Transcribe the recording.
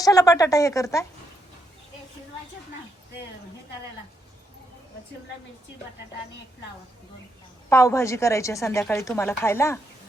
कशाला बटाटा हे करताय? ते शिजवायचेत ना, ते हे करायला शिमला मिरची, बटाटा आणि एक फ्लावर, दोन फ्लावर. पावभाजी करायची आहे संध्याकाळी तुम्हाला खायला.